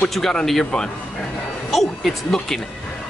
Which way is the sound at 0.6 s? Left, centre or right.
Left.